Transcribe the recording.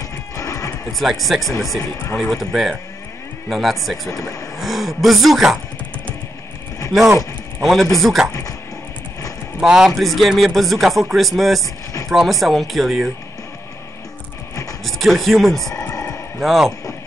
It's like Sex in the City, only with a bear. No, not sex with a bear. Bazooka! No! I want a bazooka! Mom, please get me a bazooka for Christmas. Promise I won't kill you. Just kill humans. No.